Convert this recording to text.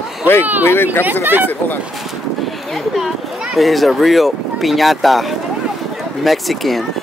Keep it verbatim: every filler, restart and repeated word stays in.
Wait, wait, wait. Grandpa's gonna fix it. Hold on. It is a real piñata, Mexican.